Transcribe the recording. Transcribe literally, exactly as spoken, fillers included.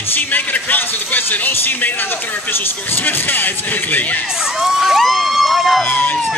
She make it across is the question. Oh, she made it. I looked at our official score. Switch sides quickly. Yes. All right.